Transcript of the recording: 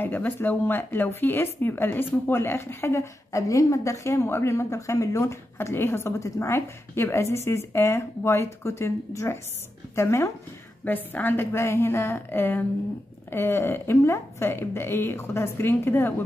بس لو في اسم يبقى الاسم هو اللي آخر حاجة قبل المادة الخام، وقبل المادة الخام اللون، هتلاقيها ظبطت معاك. يبقى this is a white cotton dress. تمام. بس عندك بقى هنا املا، فابدأ إيه، خدها screen كده.